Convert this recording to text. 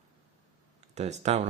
To jest Tauron.